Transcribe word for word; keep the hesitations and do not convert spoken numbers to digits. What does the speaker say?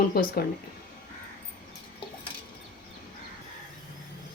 పోసుకోండి.